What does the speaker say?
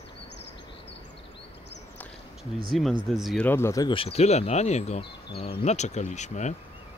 Czyli Siemens Desiro, dlatego się tyle na niego naczekaliśmy.